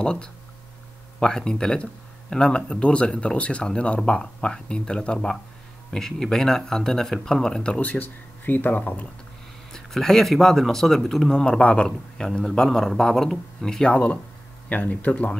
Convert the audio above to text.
عضلات، 1 2 3، إنما ال dorsal interosseous عندنا 4، 1 2 3 4. ماشي، يبقى هنا عندنا في ال palmar interosseous في 3 عضلات. في الحقيقة في بعض المصادر بتقول إن هم 4 برضو، يعني إن ال palmar 4 برضو، إن في عضلة يعني بتطلع.